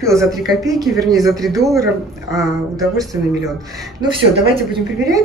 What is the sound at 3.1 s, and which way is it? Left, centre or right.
Speech, centre.